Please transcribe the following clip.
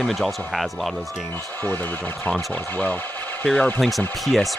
Image also has a lot of those games for the original console as well. Here we are playing some PS.